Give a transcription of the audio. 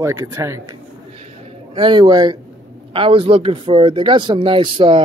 Like a tank. Anyway, I was looking for, they got some nice